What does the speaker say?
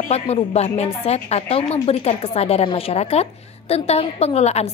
Dapat merubah mindset atau memberikan kesadaran masyarakat tentang pengelolaan.